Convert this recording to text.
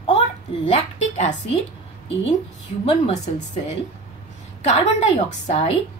Or lactic acid in human muscle cell, carbon dioxide.